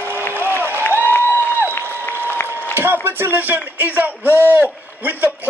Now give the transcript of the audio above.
Capitalism is at war with the